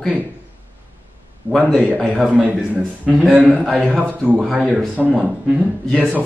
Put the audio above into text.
Okay, one day I have my business and I have to hire someone. Yes, of